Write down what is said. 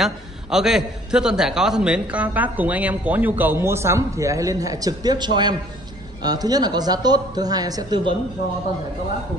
Ok, thưa toàn thể các bác thân mến, các bác cùng anh em có nhu cầu mua sắm thì hãy liên hệ trực tiếp cho em. Thứ nhất là có giá tốt, thứ hai em sẽ tư vấn cho toàn thể các bác cùng.